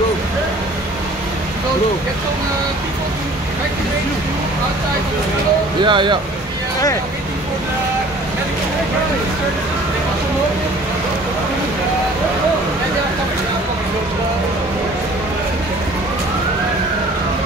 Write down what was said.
So get some people to evacuate you outside of the tunnel. Yeah. We are waiting for the medical emergency services. They also know. And they are coming. They are coming.